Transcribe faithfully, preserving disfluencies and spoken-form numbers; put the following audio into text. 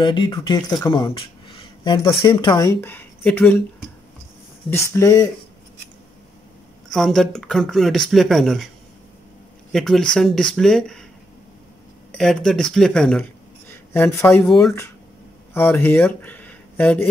Ready to take the command. At the same time it will display on the control display panel. It will send display at the display panel, and five volt are here, and.